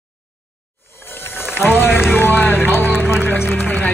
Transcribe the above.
Hello everyone, hello Furniture Expo.